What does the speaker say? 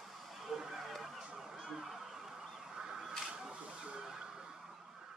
Podobné.